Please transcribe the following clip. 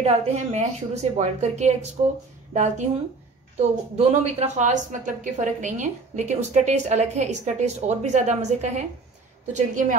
डालते हैं। मैं शुरू से बॉईल करके एग्स को डालती हूँ, तो दोनों में इतना ख़ास मतलब कि फ़र्क नहीं है, लेकिन उसका टेस्ट अलग है, इसका टेस्ट और भी ज़्यादा मज़े का है। तो चलिए मैं।